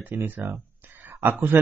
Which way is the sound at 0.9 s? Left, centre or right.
Right.